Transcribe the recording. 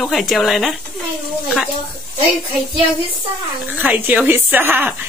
ไข่เจียวอะไรนะ ไม่รู้ไข่เจียวเฮ้ยไข่เจียวพิซซ่า ไข่เจียวพิซซ่า